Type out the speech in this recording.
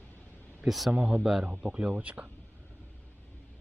Під самого берегу покльовочка.